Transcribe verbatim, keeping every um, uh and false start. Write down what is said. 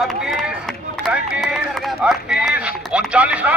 तीस, सैंतीस, अड़तीस, उनचालीस।